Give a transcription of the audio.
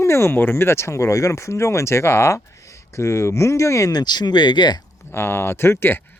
품종명은 모릅니다. 참고로 이거는 품종은 제가 그 문경에 있는 친구에게 들깨.